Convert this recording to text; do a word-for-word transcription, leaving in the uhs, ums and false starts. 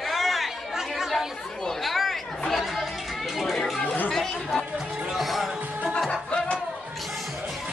All right. All right. Ready?